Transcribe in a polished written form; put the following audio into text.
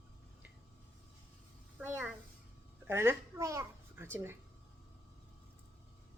ไม่อ่อน อะไรนะ ไม่อ่อน เอาชิมเลย